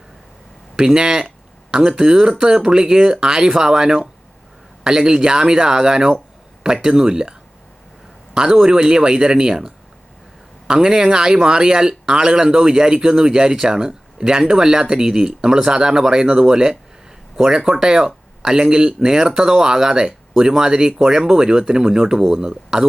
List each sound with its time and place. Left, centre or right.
0.9 s speech: right